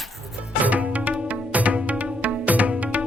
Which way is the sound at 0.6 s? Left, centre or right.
Right.